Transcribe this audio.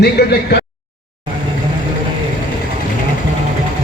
നിങ്ങളുടെ.